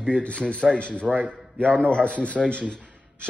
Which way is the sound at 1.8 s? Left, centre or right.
Left.